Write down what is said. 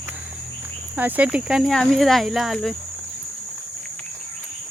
अशा ठिकाणी आम्ही राहायला आलोय.